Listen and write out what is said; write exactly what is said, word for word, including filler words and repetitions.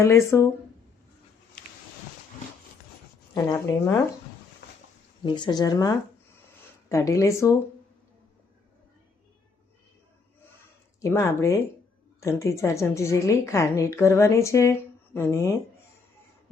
લઈશું અને આપણે એમાં મિક્સર જારમાં કાઢી લઈશું. એમાં આપણે ત્રણથી ચાર ચમચી જેટલી ખાંડ એડ કરવાની છે અને.